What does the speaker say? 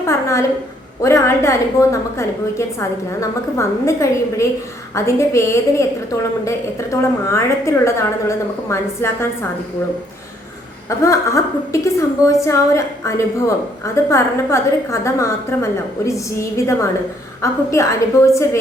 പറഞ്ഞാലും ഒരാളുടെ അനുഭവം നമുക്ക് അനുഭവിക്കാൻ സാധിക്കില്ല. നമുക്ക് വന്നു കഴിയുമ്പോഴേ അതിന്റെ വേദന എത്രത്തോളമുണ്ട്, എത്രത്തോളം ആഴത്തിലുള്ളതാണെന്നുള്ളത് നമുക്ക് മനസ്സിലാക്കാൻ സാധിക്കുള്ളൂ. അപ്പോൾ ആ കുട്ടിക്ക് സംഭവിച്ച ആ ഒരു അനുഭവം അത് പറഞ്ഞപ്പോൾ അതൊരു കഥ മാത്രമല്ല, ഒരു ജീവിതമാണ്. ആ കുട്ടി അനുഭവിച്ച.